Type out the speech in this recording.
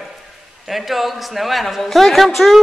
No dogs, no animals. Can I come too?